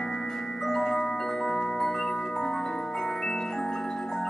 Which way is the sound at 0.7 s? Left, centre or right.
Centre.